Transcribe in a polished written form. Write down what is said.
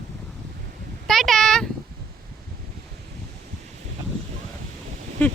Tata.